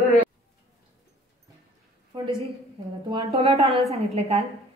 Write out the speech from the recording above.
फोंडेजी, हे बघा, तुम्हाला टोमॅटो आणायला सांगितलं काल.